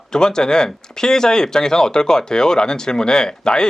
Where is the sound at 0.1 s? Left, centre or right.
Left.